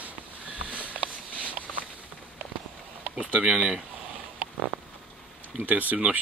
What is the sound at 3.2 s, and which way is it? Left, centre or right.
Speech, right.